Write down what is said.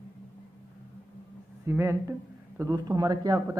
Cement. तो दोस्तों हमारा क्या पता।